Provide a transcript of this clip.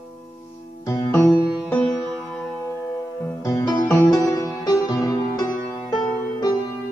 (no speech)